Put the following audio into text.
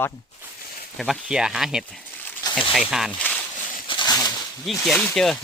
อน จะมาเคลียร์หาเห็ด เห็ดไข่ห่าน นะครับยิ่งเขี่ยยิ่งเจอ